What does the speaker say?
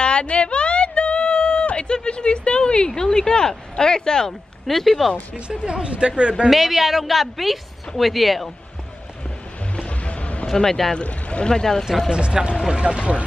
Está nevando! It's officially snowing. Holy crap. Okay, so, news people. You said the house is decorated better. Maybe I don't got beefs with you. What's my dad listening to? Just tap the corner, tap the corner.